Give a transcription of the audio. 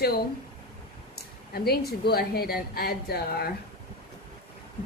So I'm going to go ahead and add.